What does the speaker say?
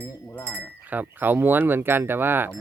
นี้มูล่าน่ะ ครับ เขาม้วนเหมือนกันแต่ว่า